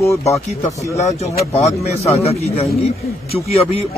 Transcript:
बाकी तफसीलात जो है बाद में साझा की जाएंगी, क्योंकि अभी।